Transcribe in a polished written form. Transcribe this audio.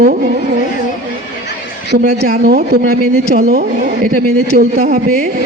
তোমরা জানো, তোমরা মেনে চলো, এটা মেনে চলতে হবে।